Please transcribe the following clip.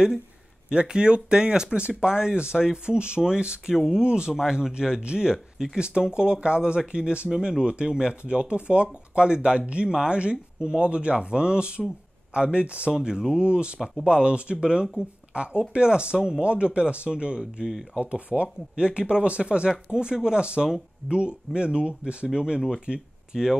E aqui eu tenho as principais aí funções que eu uso mais no dia a dia e que estão colocadas aqui nesse meu menu. Eu tenho o método de autofoco, qualidade de imagem, o modo de avanço, a medição de luz, o balanço de branco, a operação, o modo de operação de autofoco. E aqui para você fazer a configuração do menu, desse meu menu aqui, que é